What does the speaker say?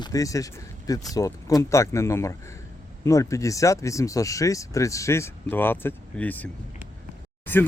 500. Контактний номер 050 806 36 28. Всім